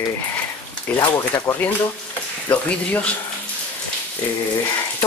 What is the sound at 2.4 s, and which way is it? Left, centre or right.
Speech, left.